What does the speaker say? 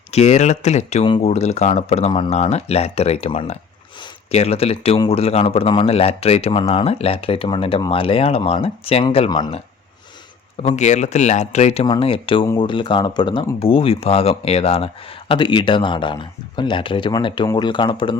കേരളത്തിൽ ഏറ്റവും കൂടുതൽ കാണപ്പെടുന്ന മണ്ണാണ് ലാറ്ററൈറ്റ് മണ്ണ്. കേരളത്തിൽ ഏറ്റവും കൂടുതൽ കാണപ്പെടുന്ന മണ്ണ് ലാറ്ററൈറ്റ് മണ്ണാണ്. ലാറ്ററൈറ്റ് മണ്ണിന്റെ മലയാളമാണ് ചെങ്കൽ മണ്ണ്. അപ്പം കേരളത്തിൽ ലാറ്ററൈറ്റ് മണ്ണ് ഏറ്റവും കൂടുതൽ കാണപ്പെടുന്ന ഭൂവിഭാഗം ഏതാണ്? അത് ഇടനാടാണ്. അപ്പം ലാറ്ററൈറ്റ് മണ്ണ് ഏറ്റവും കൂടുതൽ കാണപ്പെടുന്ന